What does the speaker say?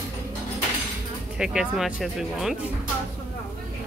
Take as much as we want.